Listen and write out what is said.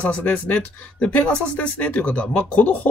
サスですね。で、ペガサスですねという方は、まあ、この